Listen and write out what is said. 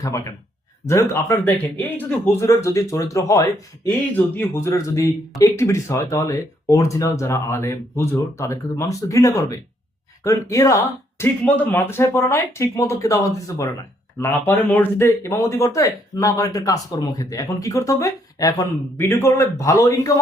খেপা কেন? যাই হোক, আপনারা দেখেন, এই যদি হুজুরের যদি চরিত্র হয়, এই যদি হুজুরের যদি অ্যাক্টিভিটিস হয়, তাহলে অরিজিনাল যারা আলেম হুজুর তাদেরকে তো মানুষ তো ঘৃণা করবে। কারণ এরা ঠিক মতো মাদ্রাসায় পড়ে নাই, ঠিক মতো কিতাব হাদিসে পড়ে নাই, না পারে মসজিদে ইমামতি করতে, না পারে একটা কাজকর্ম খেতে। এখন কি করতে হবে? এখন ভিডিও করলে ভালো ইনকাম।